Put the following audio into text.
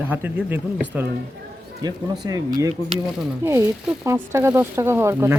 হাতে দিয়ে দেখুন, বুঝতে পারবেন। ইয়ে কোনো সে ইয়ে কপির মতো না। এই তো 5 টাকা 10 টাকা হওয়ার কথা।